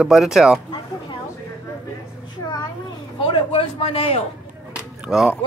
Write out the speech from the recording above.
By the tail. I can help. Sure I am. Hold it. Where's my nail? Oh.